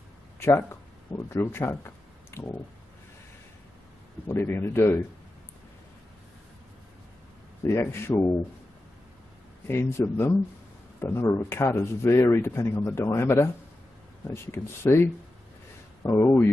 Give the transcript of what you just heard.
chuck or drill chuck or whatever you're going to do. The actual ends of them, the number of cutters vary depending on the diameter, as you can see. I will